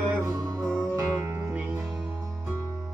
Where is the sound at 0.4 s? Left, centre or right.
Right.